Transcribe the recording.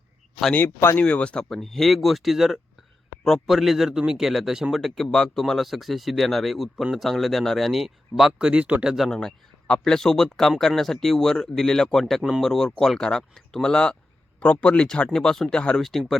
आणि पाणी व्यवस्थापन हे गोष्टी जर प्रॉपरली जर तुम्ही केल्या तर 100% बाग तुम्हाला सक्सेसही देणार आहे, उत्पन्न चांगलं देणार आहे आणि बाग कधीच तोट्यात जाणार नाही. आपल्यासोबत काम करण्यासाठी वर दिलेल्या कॉन्टॅक्ट नंबरवर कॉल करा. तुम्हाला प्रॉपरली छाटणीपासून ते हार्वेस्टिंगपर्यंत.